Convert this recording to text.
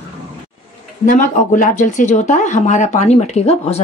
नमक और गुलाब जल से जो होता है हमारा पानी मटके का बहुत।